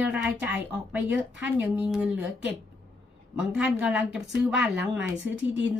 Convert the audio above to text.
รายจ่ายออกไปเยอะท่านยังมีเงินเหลือเก็บ บางท่านกำลังจะซื้อบ้านหลังใหม่ซื้อที่ดิน